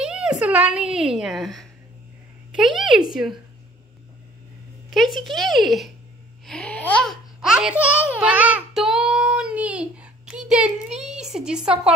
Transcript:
Isso, Lalinha? Que isso? Que isso aqui? Panetone! Que delícia de chocolate!